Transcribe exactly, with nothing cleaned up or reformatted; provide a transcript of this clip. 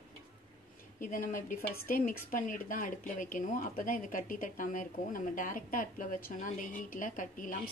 இதை நம்ம இப்படி ஃபஸ்ட்டே மிக்ஸ் பண்ணிட்டு தான் அடுப்பில் வைக்கணும். அப்போ தான் இது கட்டி தட்டாமல் இருக்கும். நம்ம டேரெக்டாக அடுப்பில் வச்சோன்னா அந்த ஹீட்டில் கட்டிலாம்.